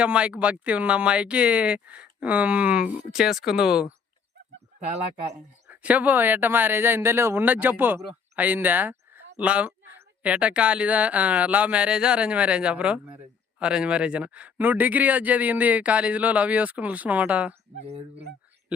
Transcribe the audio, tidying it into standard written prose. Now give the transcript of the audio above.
అమ్మాయికి భక్తి ఉన్న అమ్మాయికి చేసుకుందువు. చెప్పు, ఎట్ట మ్యారేజ్ అయిందా లేదా? ఉన్నది చెప్పు. అయిందా? లవ్ ఎట కాలేజా, లవ్ మ్యారేజా, అరేంజ్ మ్యారేజా bro? Arrange marriage. నువ్వు డిగ్రీ చదివింది కాలేజీలో లవ్ చేసుకున్నమాట? లేదు బ్రో.